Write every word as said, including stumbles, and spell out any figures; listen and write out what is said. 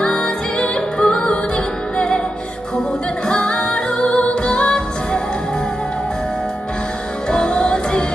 뿐인데 고된 하루가 채 오지.